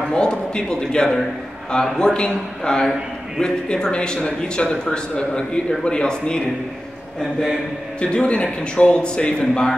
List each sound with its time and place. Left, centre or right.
0.1 s a man's voice: centre
8.0 s a man's voice: centre